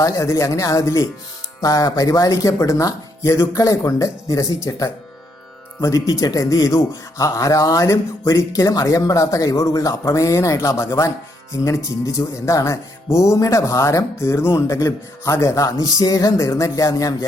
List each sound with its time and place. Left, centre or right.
0.0 s speech: left